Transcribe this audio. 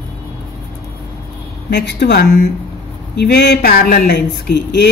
Next one, ఇవే parallel లైన్స్కి.